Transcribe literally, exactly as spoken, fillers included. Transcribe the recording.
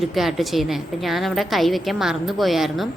കേട്ടോ ചെയ്യുന്നത്. അപ്പം ഞാനവിടെ കൈ വെക്കാൻ മറന്നു പോയായിരുന്നു.